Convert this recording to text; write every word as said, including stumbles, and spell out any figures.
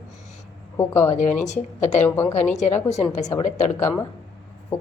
સુકાવા દેવાની છે. અત્યારે હું પંખા નીચે રાખું છું ને પછી આપણે તડકામાં.